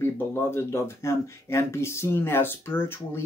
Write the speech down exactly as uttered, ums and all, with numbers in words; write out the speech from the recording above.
Be beloved of him and be seen as spiritually.